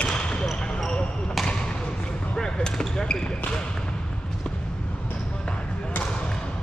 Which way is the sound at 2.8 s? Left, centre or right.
Centre.